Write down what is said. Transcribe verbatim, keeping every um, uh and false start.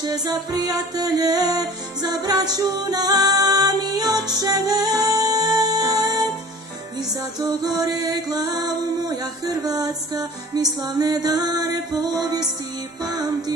Za prijatelje, za braću nam i očeve. I zato gore glavu moja Hrvatska, mi slavne dane povijesti pamtimo.